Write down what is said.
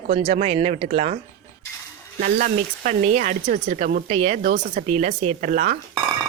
கொஞ்சமாக எண்ணெய் விட்டுக்கலாம். நல்லா மிக்ஸ் பண்ணி அடித்து வச்சுருக்க முட்டையை தோசை சட்டியில் சேர்த்துடலாம்.